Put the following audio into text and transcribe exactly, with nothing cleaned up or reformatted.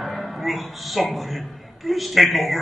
Will somebody please take over?